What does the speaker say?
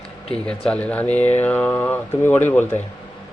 ठीक आहे, चालेल. आणि तुम्ही वडील बोलत आहे?